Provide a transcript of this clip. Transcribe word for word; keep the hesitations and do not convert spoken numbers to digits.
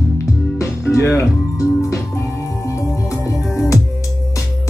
Yeah.